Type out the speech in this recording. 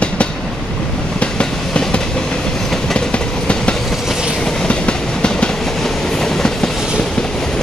(no speech)